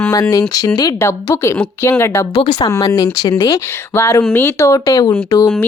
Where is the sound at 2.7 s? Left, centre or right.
Left.